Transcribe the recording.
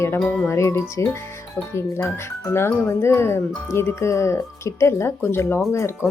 இடமா மாறிடுச்சு. ஓகேங்களா? நாங்கள் வந்து இதுக்கு கிட்ட இல்லை, கொஞ்சம் லாங்காக இருக்கோம்.